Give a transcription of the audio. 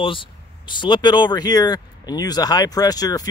Slip it over here and use a high pressure.